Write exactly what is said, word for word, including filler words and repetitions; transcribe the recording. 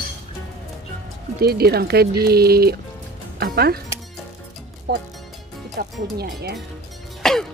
Nanti dirangkai di apa? Pot kita punya ya.